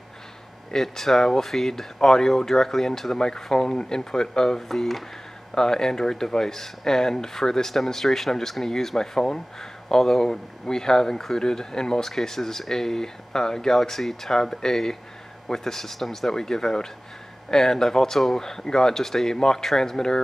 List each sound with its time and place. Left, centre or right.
0.7 s speech: centre